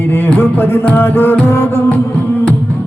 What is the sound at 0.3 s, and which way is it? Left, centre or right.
Music, left.